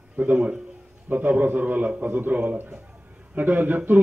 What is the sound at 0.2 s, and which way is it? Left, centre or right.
A man's voice, right.